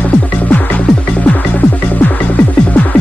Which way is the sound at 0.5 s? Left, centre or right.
Left.